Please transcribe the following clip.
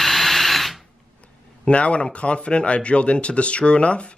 Now when I'm confident I've drilled into the screw enough,